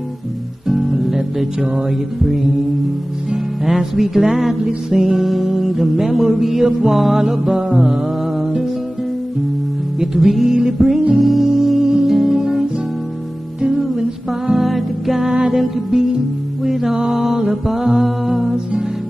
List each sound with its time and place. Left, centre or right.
0.7 s music: centre
3.6 s music: centre
9.9 s music: centre
12.4 s music: centre
14.5 s music: centre
15.2 s music: centre